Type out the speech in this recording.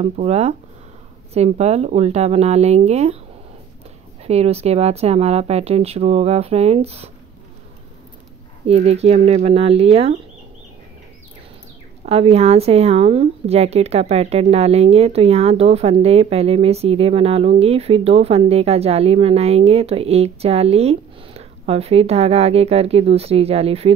हम पूरा सिंपल उल्टा बना लेंगे, फिर उसके बाद से हमारा पैटर्न शुरू होगा फ्रेंड्स। ये देखिए हमने बना लिया। अब यहाँ से हम जैकेट का पैटर्न डालेंगे। तो यहाँ दो फंदे पहले मैं सीधे बना लूँगी, फिर दो फंदे का जाली बनाएंगे, तो एक जाली और फिर धागा आगे करके दूसरी जाली, फिर।